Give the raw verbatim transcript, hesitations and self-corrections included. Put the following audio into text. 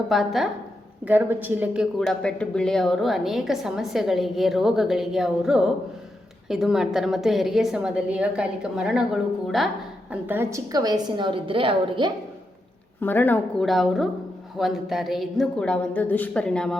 ಗರ್ಭಪಾತ, ಗರ್ಭಚೀಲಕ್ಕೆ ಕೂಡ ಪೆಟ್ಟು ಬೀಳಿ ಅವರು ಅನೇಕ ಸಮಸ್ಯೆಗಳಿಗೆ, ರೋಗಗಳಿಗೆ ಅವರು ಇದು ಮಾಡ್ತಾರೆ. ಮತ್ತು ಹೆರಿಗೆ ಸಮಯದಲ್ಲಿ ಅಕಾಲಿಕ ಮರಣಗಳು ಕೂಡ, ಅಂತಹ ಚಿಕ್ಕ ವಯಸ್ಸಿನವರಿದ್ದರೆ ಅವರಿಗೆ ಮರಣವು ಕೂಡ ಅವರು ಹೊಂದುತ್ತಾರೆ. ಇದನ್ನು ಕೂಡ ಒಂದು ದುಷ್ಪರಿಣಾಮ.